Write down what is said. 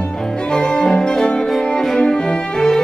(no speech)